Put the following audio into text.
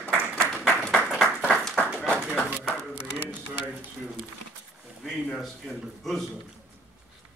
Thank him for having the insight to convene us in the bosom.